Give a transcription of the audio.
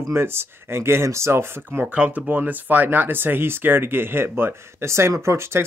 Movements and get himself more comfortable in this fight. Not to say he's scared to get hit, but the same approach it takes.